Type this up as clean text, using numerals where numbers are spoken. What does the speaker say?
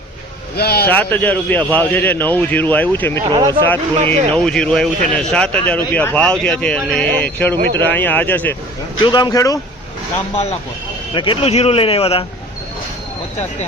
7000 રૂપિયા ભાવ છે. નવું જીરું આવ્યું છે મિત્રો, 7 ગુણી નવું જીરું આવ્યું છે ને 7000 રૂપિયા ભાવ થયા છે. અને ખેડૂત મિત્ર અહીંયા હાજર છે. શું ગામ ખેડૂ? ગામ બાલાપુર. અને કેટલું જીરું લઈને આવ્યા હતા? 50.